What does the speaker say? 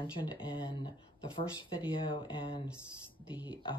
Mentioned in the first video and the